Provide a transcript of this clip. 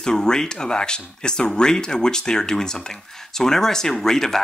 The rate of action. It's the rate at which they are doing something. So whenever I say rate of